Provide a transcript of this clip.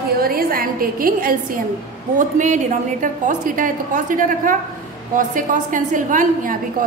Here is I am taking LCM. Both में denominator cos theta है तो cos theta रखा, cos से cos cancel 1, यहाँ भी cos।